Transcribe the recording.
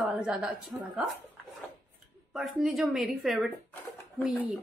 वाला ज़्यादा अच्छा लगा। पर्सनली जो मेरी फेवरेट हुई।